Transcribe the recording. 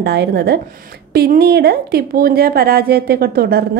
ഉണ്ടായിരുന്നത്. പിന്നീട് ടിപ്പുവിന്റെ പരാജയത്തെ തുടർന്ന്.